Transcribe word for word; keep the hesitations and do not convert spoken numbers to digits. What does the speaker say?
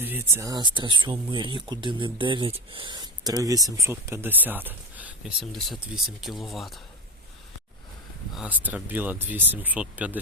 Дивіться, Астра, сьомий рік, один і дев'ять, три тисячі вісімсот п'ятдесят, вісімдесят вісім кіловат. Астра біла, дві тисячі сімсот п'ятдесят.